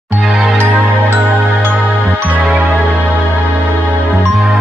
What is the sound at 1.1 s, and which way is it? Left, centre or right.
Music, right.